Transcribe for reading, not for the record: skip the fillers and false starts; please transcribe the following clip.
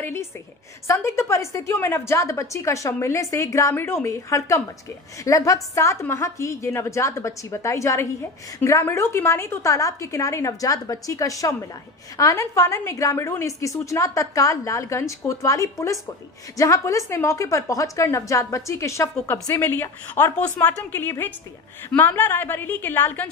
बरेली से है। संदिग्ध परिस्थितियों में नवजात बच्ची का शव मिलने से ग्रामीणों में हड़कंप मच गया। लगभग 7 माह की ये नवजात बच्ची बताई जा रही है। ग्रामीणों की माने तो तालाब के किनारे नवजात बच्ची का शव मिला है। आनन फानन में ग्रामीणों ने इसकी सूचना तत्काल लालगंज कोतवाली पुलिस को दी, जहां पुलिस ने मौके पर पहुंचकर नवजात बच्ची के शव को कब्जे में लिया और पोस्टमार्टम के लिए भेज दिया। मामला रायबरेली के लालगंज।